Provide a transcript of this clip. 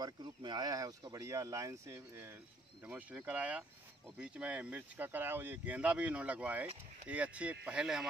Work रूप में आया है उसका बढ़िया लाइन से डेमोन्स्ट्रेशन कराया और बीच में मिर्च का कराया और ये गेंदा भी इन्होंने लगवाए। ये अच्छी एक पहल है।